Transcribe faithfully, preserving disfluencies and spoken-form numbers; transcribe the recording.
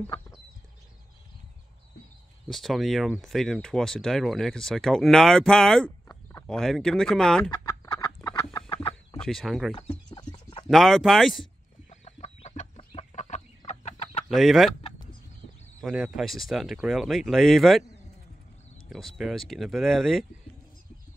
This time of the year I'm feeding them twice a day right now because it's so cold. No, Poe! I haven't given the command. She's hungry. No, Pace! Leave it. By now Pace is starting to growl at me. Leave it. Your sparrow's getting a bit out of there.